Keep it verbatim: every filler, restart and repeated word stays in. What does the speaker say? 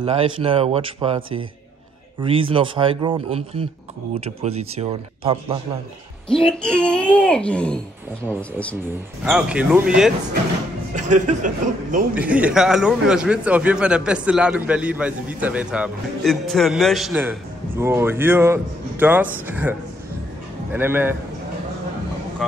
Live in der Watch Party. Reason of High Ground unten. Gute Position. Pump nach Land. Guten Morgen! Lass mal was essen gehen. Ah, okay, Lomi jetzt? Lomi. Ja, Lomi, was willst du? Auf jeden Fall der beste Laden in Berlin, weil sie Vitavit haben. International. So, hier das. N M.